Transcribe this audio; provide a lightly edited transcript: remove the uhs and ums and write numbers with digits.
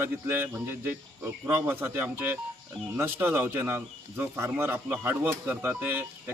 तितले म्हणजे जे क्रॉप आसा ते आमचे नश्ट जावचे ना. जो फार्मर आपलो हार्डवर्क करता ते.